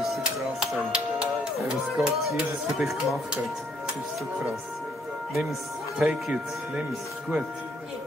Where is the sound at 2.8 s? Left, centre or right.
Centre.